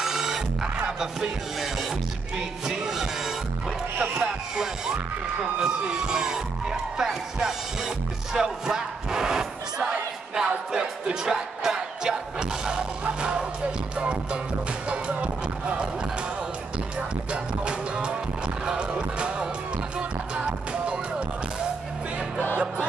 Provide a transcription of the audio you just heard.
I have a feeling we should be dealing with the fat sweat dripping from the ceiling. If fat steps with the so whack. Psych, now flip the track back, Jack.